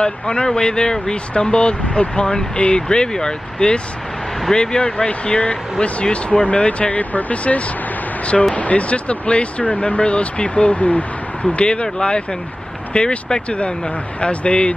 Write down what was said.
But on our way there, we stumbled upon a graveyard. This graveyard right here was used for military purposes. So it's just a place to remember those people who gave their life and pay respect to them as they